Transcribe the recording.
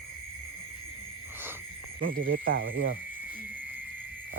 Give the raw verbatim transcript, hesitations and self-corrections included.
ยังจะได้เปล่าเนี่ย.